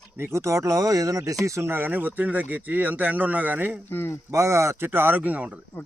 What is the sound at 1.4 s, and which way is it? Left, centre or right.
Speech, right.